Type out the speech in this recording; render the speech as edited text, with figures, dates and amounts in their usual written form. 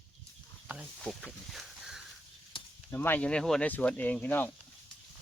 อะไรหกแท้นี่ หน่อไม้อยู่ในหัวในสวนเองพี่น้อง